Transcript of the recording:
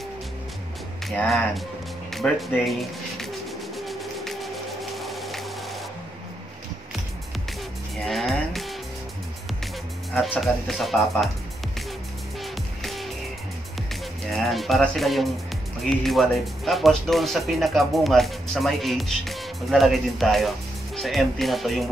Yan. Birthday. Yan. At saka dito sa Papa. Yan. Para sila yung maghihiwalay. Tapos doon sa pinakabungad, sa may H, maglalagay din tayo. Sa empty na to, yung